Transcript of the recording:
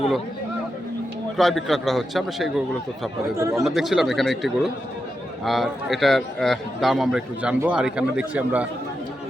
ক্রয় বিক্রয় করা হচ্ছে, আমরা সেই গরুগুলো তথ্য আপনাদের দেবো। আমরা দেখছিলাম এখানে একটি গরু, আর এটার দাম আমরা একটু জানবো। আর এখানে দেখছি আমরা।